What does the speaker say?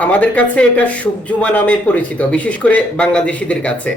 আমাদের কাছে এটা সুকজুমা নামে পরিচিত, বিশেষ করে বাংলাদেশিদের কাছে।